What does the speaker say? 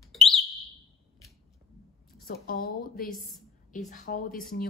So all this is how this new